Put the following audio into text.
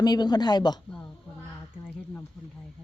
มีเป็นคนไทยบ่ บ่ คนลาว แต่ว่าเฮ็ดนำคนไทย